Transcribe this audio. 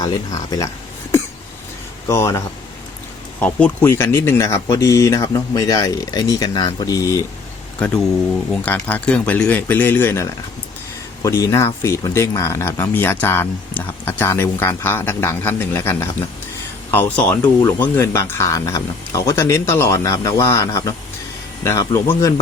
เล่นหาไปละ ก็นะครับ ขอพูดคุยกันนิดนึงนะครับ พอดีนะครับเนาะไม่ได้ไอ้นี่กันนานพอดีก็ดูวงการพระเครื่องไปเรื่อยไปเรื่อยๆนั่นแหละครับ พอดีหน้าฟีดมันเด้งมานะครับนะมีอาจารย์นะครับ อาจารย์ในวงการพระดัง ๆ ท่านหนึ่งแล้วกันนะครับนะ เขาสอนดูหลวงพ่อเงินบางคลานนะครับนะเขาก็จะเน้นตลอดนะครับนะว่านะครับเนาะ นะครับ หลวงพ่อเงิน